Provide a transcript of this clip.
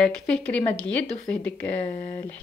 فيه كريمة اليد وفيه ديك.